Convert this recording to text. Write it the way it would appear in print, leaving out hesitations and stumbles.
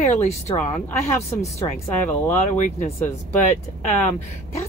Fairly strong. I have some strengths. I have a lot of weaknesses, but that's